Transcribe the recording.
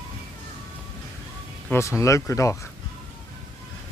Het was een leuke dag.